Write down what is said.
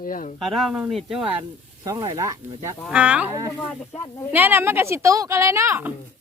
ค่าดองน้องนิดเจ้าอัน200 ล้านมาจัก อ้าว แน่นำมันก็สิตุกันเลยเนาะ